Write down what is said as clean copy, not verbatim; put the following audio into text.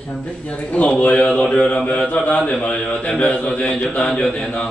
བློན་པོ་ཡི་བློ་གྲོས་རབ་འཕེལ་རྩལ་དང་ལྡན་པར་ཤོག། བསྟན་པའི་སྲོག་འཛིན་རྒྱུད་དང་རྒྱུད་སྡེ་རྣམས།